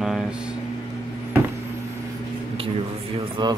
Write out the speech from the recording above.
Nice. I'll give you a review of the